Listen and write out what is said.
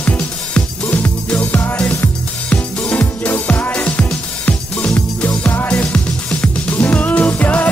Move your body, move your body, move your body, move your